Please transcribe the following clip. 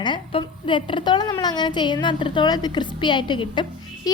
അപ്പം ഇത് എത്രത്തോളം നമ്മൾ അങ്ങനെ ചെയ്യുന്നു അത്രത്തോളം ഇത് ക്രിസ്പി ആയിട്ട് കിട്ടും. ഈ